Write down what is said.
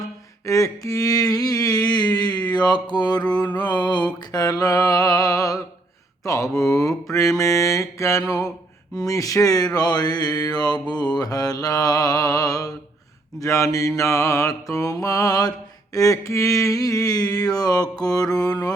এ কি অকরুণ খেলা, তব প্রেমে কেন মিশে রয়ে অবহেলা। জানি না তোমার এ কি অকরুণ।